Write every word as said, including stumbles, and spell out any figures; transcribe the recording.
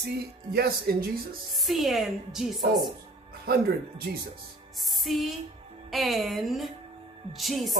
C yes in Jesus. C N Jesus. Oh, hundred Jesus. C N Jesus.